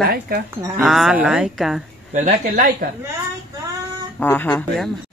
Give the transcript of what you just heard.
Laica. Ah, laica. ¿Verdad que es laica? Laica. Ajá.